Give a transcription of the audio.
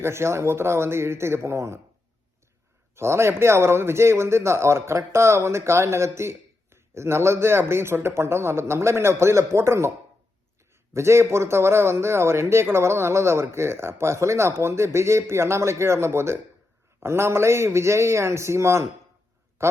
கட்சியாக தான் ஒருத்தராக வந்து இழுத்து இது பண்ணுவாங்க. ஸோ அதனால் எப்படி அவரை வந்து விஜய் வந்து அவர் கரெக்டாக வந்து காய் நகர்த்தி இது நல்லது அப்படின்னு சொல்லிட்டு பண்ணுறது நல்லது. நம்மளே முன்ன பதிவில் போட்டிருந்தோம். விஜயை பொறுத்தவரை வந்து அவர் என்டிஏக்குள்ளே வரது நல்லது அவருக்கு. அப்போ சொல்லியிருந்தோம். அப்போ வந்து பிஜேபி அண்ணாமலை கீழே இருந்தபோது அண்ணாமலை, விஜய் அண்ட் சீமான்.